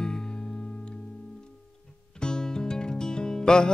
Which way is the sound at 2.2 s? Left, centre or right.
Centre.